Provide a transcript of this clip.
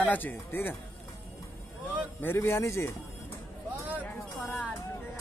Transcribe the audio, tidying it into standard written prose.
आना चाहिए, ठीक है, मेरी भी आनी चाहिए।